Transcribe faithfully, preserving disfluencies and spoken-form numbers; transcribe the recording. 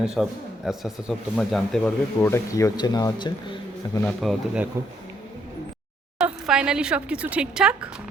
সব আস্তে আস্তে সব তোমরা জানতে পারবে পুরোটা কী হচ্ছে না হচ্ছে। এখন আপাতত দেখো। ফাইনালি সব কিছু ঠিকঠাক।